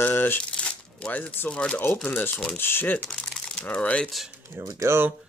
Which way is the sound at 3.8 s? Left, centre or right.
Left.